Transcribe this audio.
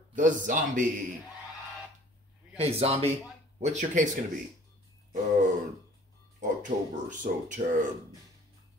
The zombie. Hey, zombie, what's your case going to be? October, so 10.